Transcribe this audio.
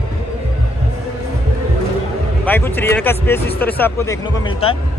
भाई कुछ रियर का स्पेस इस तरह से आपको देखने को मिलता है।